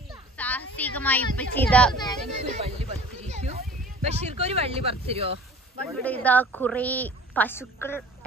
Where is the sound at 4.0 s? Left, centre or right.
Right.